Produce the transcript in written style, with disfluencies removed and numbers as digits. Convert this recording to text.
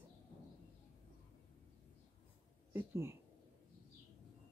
2.